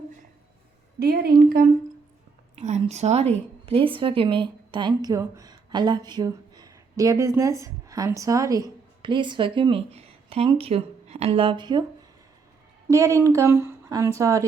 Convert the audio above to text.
Dear income, I am sorry, please forgive me, thank you, I love you. Dear business, I am sorry, please forgive me, thank you, I love you. Dear income, I am sorry.